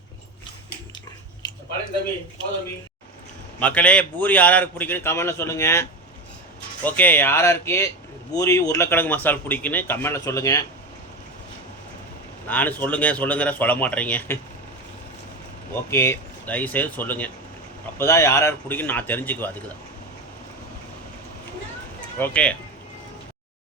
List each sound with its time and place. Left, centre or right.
3.6 s speech: centre
6.8 s speech: centre
12.5 s speech: centre
15.7 s speech: centre
22.2 s speech: centre